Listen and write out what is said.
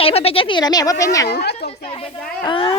เพิ่นเป็นจังซี่ล่ะแม่ว่าเป็นหยัง ตกใจเบิดได้ เอ